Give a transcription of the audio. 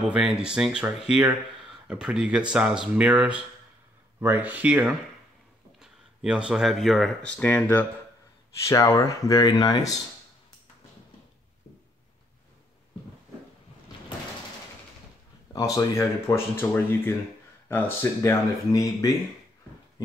Vanity sinks right here, a pretty good sized mirrors right here. You also have your stand-up shower, very nice. Also, you have your portion to where you can sit down if need be.